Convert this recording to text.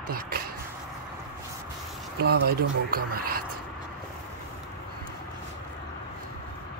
Tak, plávaj domov, kamarád.